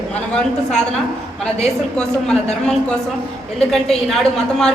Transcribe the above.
మన వంతు సాధన మన దేశం కోసం, మన ధర్మం కోసం. ఎందుకంటే ఈనాడు మత